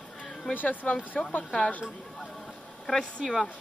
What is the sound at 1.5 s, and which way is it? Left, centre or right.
Speech, left.